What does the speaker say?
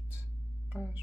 Pass.